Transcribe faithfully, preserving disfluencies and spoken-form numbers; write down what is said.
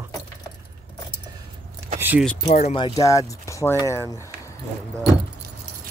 She was part of my dad's plan, and uh,